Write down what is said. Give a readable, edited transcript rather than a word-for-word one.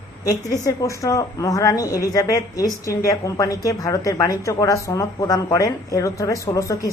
31-এর প্রশ্ন, মহারানী Elizabeth east India কোম্পানিকে ভারতের বাণিজ্য করার সনদ প্রদান করেন। এর উত্তর হবে 1600।